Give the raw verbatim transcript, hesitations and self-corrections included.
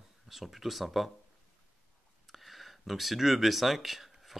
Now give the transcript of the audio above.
Elles sont plutôt sympas. Donc c'est du E B cinq.